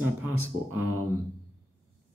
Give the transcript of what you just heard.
Not possible.